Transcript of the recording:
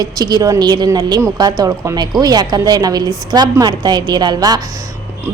ಬೆಚ್ಚಗಿರೋ ನೀರಿನಲ್ಲಿ ಮುಖ ತೊಳ್ಕೊಬೇಕು. ಯಾಕಂದರೆ ನಾವಿಲ್ಲಿ ಸ್ಕ್ರಬ್ ಮಾಡ್ತಾ ಇದ್ದೀರಲ್ವಾ.